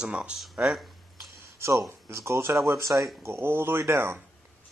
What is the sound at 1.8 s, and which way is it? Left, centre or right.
Speech, right.